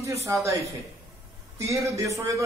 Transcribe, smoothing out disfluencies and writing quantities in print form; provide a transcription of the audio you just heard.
જે સાદાઈ છે, 13 દેશોએ તો.